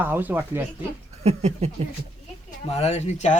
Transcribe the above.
House वाटली असती. महाराजांनी चहा.